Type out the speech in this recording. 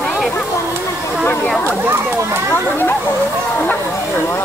เหมือนเดิมๆอ่ะ